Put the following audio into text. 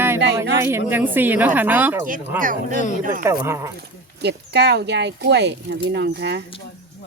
ได้เพราะว่ายายเห็นจังสี่เนาะค่ะเนาะ 79 เด้อพี่น้อง 95 79ยายกล้วยค่ะพี่น้องคะ